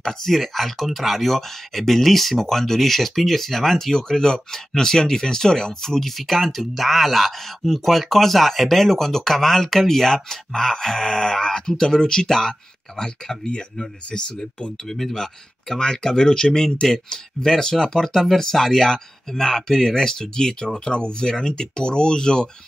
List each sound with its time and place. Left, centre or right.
0.0 s speech: centre; by 14.7 s left
14.9 s speech: centre